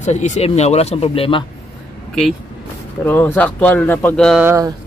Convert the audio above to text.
Sa ECM niya, wala siyang problema. Okay? Pero sa actual na pag